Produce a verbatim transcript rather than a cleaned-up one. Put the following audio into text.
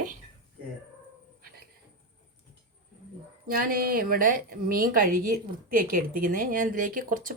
ഞാൻ ഇവിടെ മീൻ കഴുകി വൃത്തിയാക്കി എടുത്തിരിക്കുന്നത്. ഞാൻ ഇതിലേക്ക് കുറച്ച്